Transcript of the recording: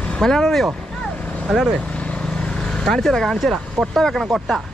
മലയാളം അറിയോ? മലയാളം അറിയോ? കാണിച്ചു തരാം, കാണിച്ചു തരാം. കൊട്ട വെക്കണം, കൊട്ട.